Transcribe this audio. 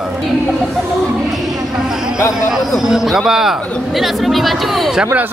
Apa khabar? Dia nak suruh beli baju. Siapa nak?